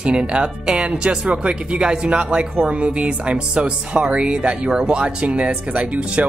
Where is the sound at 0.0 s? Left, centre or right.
Right.